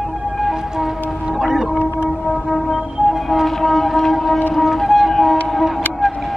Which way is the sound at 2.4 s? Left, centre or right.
Centre.